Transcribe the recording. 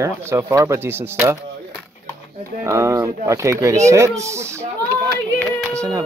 So far, but decent stuff. Arcade Greatest Hits. Doesn't have